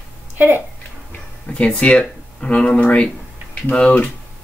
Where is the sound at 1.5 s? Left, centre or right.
Left.